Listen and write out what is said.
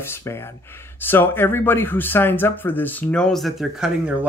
Lifespan. So everybody who signs up for this knows that they're cutting their